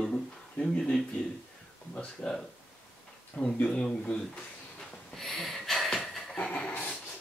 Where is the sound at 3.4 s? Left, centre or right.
Left.